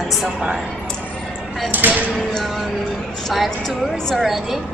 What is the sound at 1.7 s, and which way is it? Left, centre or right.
Speech, right.